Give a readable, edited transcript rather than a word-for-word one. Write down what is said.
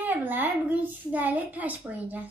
Merhabalar, bugün sizlerle taş boyayacağız.